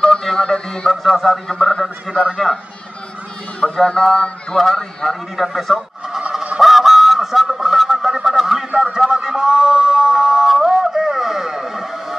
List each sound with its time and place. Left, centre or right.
0.0 s music: centre
1.0 s a man's voice: centre
1.5 s speech: centre
2.4 s a man's voice: centre
3.6 s speech: centre
4.6 s music: centre
5.3 s a man's voice: centre
6.6 s goose: centre
8.9 s a sound: centre